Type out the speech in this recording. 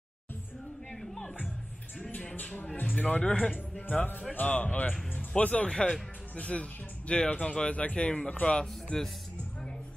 You know what I'm doing? No? Oh, okay. What's up, guys? This is JL Conquest. I came across this.